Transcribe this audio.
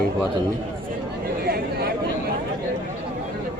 అయిపోతుంది.